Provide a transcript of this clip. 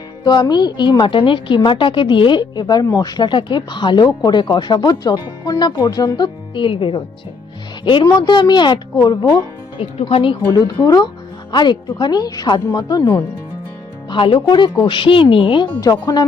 তো আমি এই মাটনের কিমাটাকে দিয়ে এবার মশলাটাকে ভালো করে কষাবো যতক্ষণ না পর্যন্ত তেল বেরোচ্ছে। এর মধ্যে আমি অ্যাড করব একটুখানি হলুদ গুঁড়ো আর একটুখানি স্বাদ মতো নুন। ভালো করে কষিয়ে নিয়ে যখন আমি